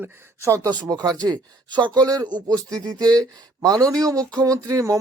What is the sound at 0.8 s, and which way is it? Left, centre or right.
Speech, right.